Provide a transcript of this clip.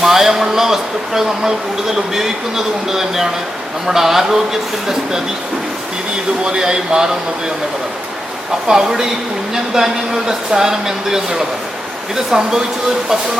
മായമുള്ള വസ്തുക്കൾ നമ്മൾ കൂടുതൽ ഉപയോഗിക്കുന്നത് കൊണ്ട് തന്നെയാണ് നമ്മുടെ ആരോഗ്യത്തിന്റെ സ്ഥിതി ഇതുപോലെയായി മാറുന്നത് എന്നുള്ളതാണ്. അപ്പോൾ അവിടെ ഈ കുഞ്ഞൻ ധാന്യങ്ങളുടെ സ്ഥാനം എന്ത് എന്നുള്ളതാണ്. ഇത് സംഭവിച്ചത് ഒരു 10